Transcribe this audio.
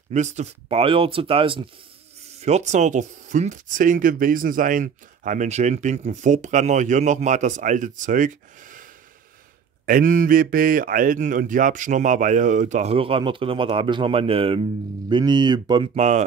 Müsste Baujahr 2014 oder 15 gewesen sein. Haben einen schönen pinken Vorbrenner. Hier nochmal das alte Zeug. NWP, alten, und hier habe ich nochmal, weil da Hörer noch drin war, da habe ich nochmal eine Mini-Bombe mal.